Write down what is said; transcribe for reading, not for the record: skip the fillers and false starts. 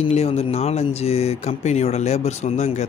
வந்து 4-5 கம்பெனியோட லேபர்ஸ் வந்து அங்கே.